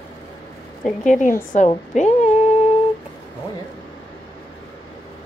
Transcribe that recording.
They're getting so big. Oh, yeah.